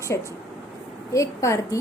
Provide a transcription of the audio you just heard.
पक्षाची. एक पारधी.